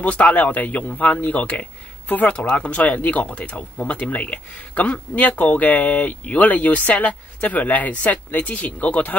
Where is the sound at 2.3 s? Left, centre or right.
Left.